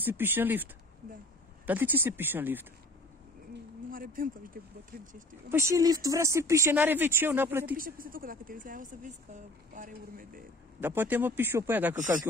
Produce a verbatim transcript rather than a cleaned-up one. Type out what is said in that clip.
Se pișă în lift. Da. Dar de ce se pișă în lift? Nu are pampers de bătrân, ce știu eu. Păi și în lift vrea să se pișe, n-are ve ce-ul, n-a plătit. Se pișe peste tot, că dacă te uiți la ea o să vezi că are urme de... Dar poate mă piș eu pe ea dacă calc eu.